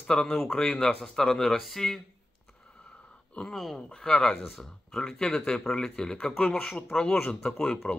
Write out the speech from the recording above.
Стороны Украины, а со стороны России. Ну, какая разница. Пролетели-то и пролетели. Какой маршрут проложен, такой и проложен.